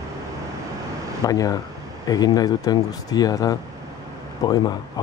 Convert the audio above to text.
Baina egin nahi duten guztia da poema.